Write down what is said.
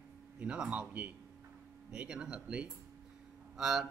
thì nó là màu gì để cho nó hợp lý.